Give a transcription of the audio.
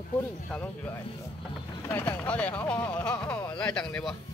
ພຸ້ນ. ຖາມນ້ອງຊິໄດ້ ໄລ່ຕັງເຂົາໄດ້ ເຮົາໄລ່ຕັງໄດ້ບໍ່?